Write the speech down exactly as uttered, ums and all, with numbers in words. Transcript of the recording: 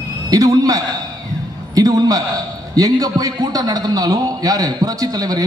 இது உண்மை, இது உண்மை. எங்க போய் கூட்டம் நடத்தினாலும் யாரு? புரட்சி தலைவர்.